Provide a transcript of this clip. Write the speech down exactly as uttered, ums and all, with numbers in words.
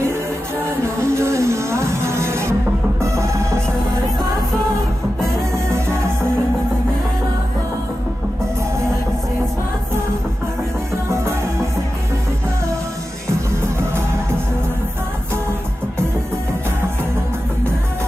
Give it a try, now I'm enjoying the ride. So what if I fall? Better than I try, instead of nothing at all. Yeah, I can say it's my fault. I really don't mind, I give it a go. So what if I fall? Better than I try, instead of nothing at all.